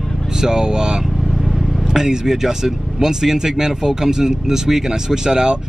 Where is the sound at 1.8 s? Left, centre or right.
Centre.